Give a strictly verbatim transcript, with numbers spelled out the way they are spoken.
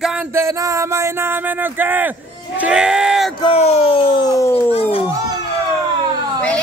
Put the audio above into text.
Cante nada más y nada menos que Chico.